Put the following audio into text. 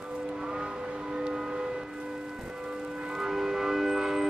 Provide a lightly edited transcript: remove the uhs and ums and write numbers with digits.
(no speech)